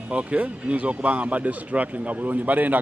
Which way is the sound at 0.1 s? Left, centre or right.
Right.